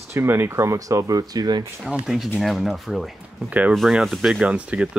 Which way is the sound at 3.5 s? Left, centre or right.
Right.